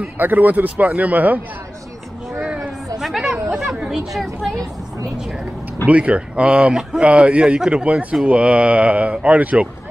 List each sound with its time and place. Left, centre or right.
0.0 s a man's voice: right
2.4 s a sound: right
3.0 s chatter: centre
5.9 s speech: right